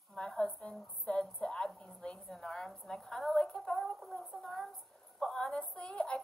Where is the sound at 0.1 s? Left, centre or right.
Centre.